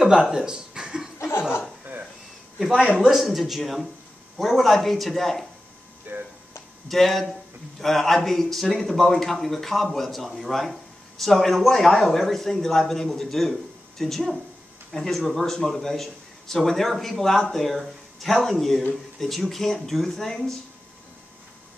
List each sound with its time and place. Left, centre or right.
0.0 s a sound: centre
3.2 s a man's voice: centre
6.1 s speech: right
6.9 s a man's voice: centre